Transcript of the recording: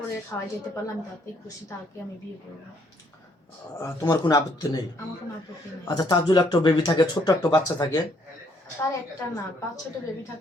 করে খাওয়াই যেতে পারলাম, আমি তাতেই খুশি, তাকে আমি বিয়ে করবো। তোমার কোনো আপত্তি নেই? আমার কোনো আপত্তি নেই। আচ্ছা, তার যদি একটা বেবি থাকে, ছোট্ট একটা বাচ্চা থাকে? তার একটা না, 5-6টা বেবি।